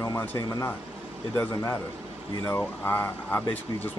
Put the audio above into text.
On my team or not. It doesn't matter. You know, I basically just